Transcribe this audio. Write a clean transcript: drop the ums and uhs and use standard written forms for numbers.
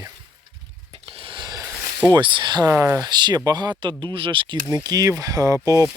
Ось, ще багато дуже шкідників по